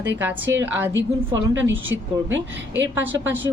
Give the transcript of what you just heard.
গাছের দ্বিগুণ ফলনটা নিশ্চিত করবে। এর পাশাপাশি।